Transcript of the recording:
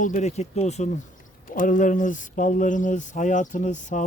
Bol bereketli olsun. Arılarınız, ballarınız, hayatınız, sağlığınız.